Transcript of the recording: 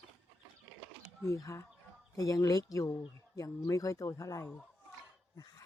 นี่ค่ะ แต่ยังเล็กอยู่ยังไม่ค่อยโตเท่าไหร่ นะคะ